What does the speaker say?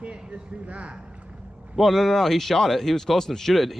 Can't just do that. Well, no, no, no. He shot it. He was close enough to shoot it.